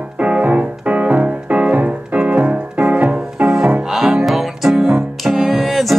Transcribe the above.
I'm going to Kansas.